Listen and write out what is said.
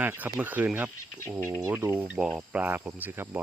ากครับเมื่อคืนครับโอ้โหดูบ่อปลาผมสิครับบ่อ